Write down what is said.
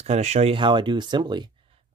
Kind of show you how I do assembly.